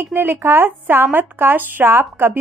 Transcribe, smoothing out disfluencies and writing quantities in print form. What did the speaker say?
ने लिखा, सामत का श्राप कभी।